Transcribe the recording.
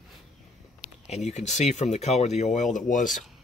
And you can see from the color of the oil that was